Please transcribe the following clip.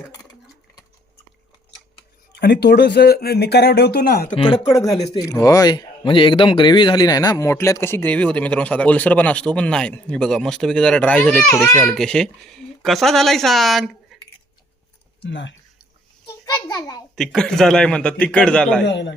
आणि थोडस निकारावर ठेवतो ना तर कडक कडक झाले असते एकदम. होय, म्हणजे एकदम ग्रेव्ही झाली नाही ना. मोठल्यात कशी ग्रेव्ही होते मित्रांनो, साधा ओलसर पण असतो, पण नाही. हे बघा, मस्तपैकी जरा ड्राय झाले थोडेसे हलकेसे. कसा झालाय सांग. नाही. तिखट झालाय. तिखट झालाय म्हणतात, तिखट झालाय. झालाय.